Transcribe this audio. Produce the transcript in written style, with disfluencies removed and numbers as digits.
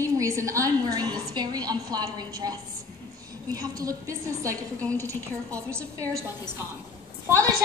Reason I'm wearing this very unflattering dress. We have to look businesslike if we're going to take care of Father's affairs while he's gone. Father.